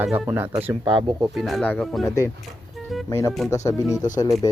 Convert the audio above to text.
Ko na. Tapos yung pabo ko, pinaalaga ko na din. May napunta sa Benito sa Lebed.